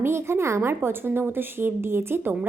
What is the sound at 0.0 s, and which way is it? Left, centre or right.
A woman's voice, right.